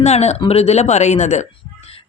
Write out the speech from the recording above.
എന്നാണ് മൃദുല പറയുന്നത്.